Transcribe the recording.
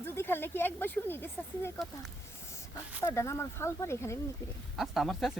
যদি খালি নাকি একবার শুনি যে চাষিদের কথা, আত্মা ডান আমার ফাল পরে এখানে এমনি করে। আচ্ছা, আমার চাচি।